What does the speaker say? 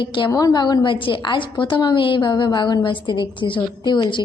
কেমন বাগুন ভাজছে, আজ প্রথম আমি এইভাবে বাগুন ভাজতে দেখছি, সত্যি বলছি।